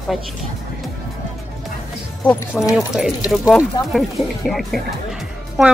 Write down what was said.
Пачки. Попку нюхает другому. Ой,